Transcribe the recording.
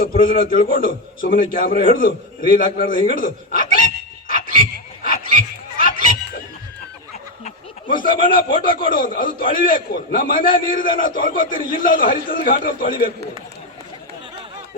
ಪ್ರಯೋಜನ ತಿಳ್ಕೊಂಡು ಸುಮ್ಮನೆ ಕ್ಯಾಮ್ರಾ ಹಿಡಿದು ರೀಲ್ ಹಾಕ್ಲಾರ್ದ ಹಿಂಗೆ ಹಿಡಿದು ಮುಸ್ತಫಣ್ಣ ಫೋಟೋ ಕೊಡು ಅಂದ್ರೆ ಅದು ತೊಳಿಬೇಕು. ನಮ್ಮ ಮನೆ ನೀರಿದೆ, ನಾ ತೊಳ್ಕೊತೀನಿ, ಇಲ್ಲ ಅದು ಹರಿಶ್ಚಂದ್ರ ಘಾಟಲ್ಲಿ ತೊಳಿಬೇಕು.